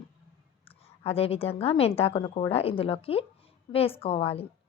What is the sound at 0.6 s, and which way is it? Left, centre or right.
A woman's voice, left.